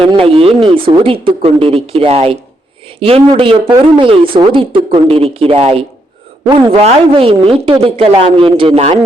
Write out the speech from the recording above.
என்னையே நீ சோதித்துக் கொண்டிருக்கிறாய். என்னுடைய பொறுமையை சோதித்துக் கொண்டிருக்கிறாய். உன் வாழ்வை மீட்டெடுக்கலாம் என்று நான்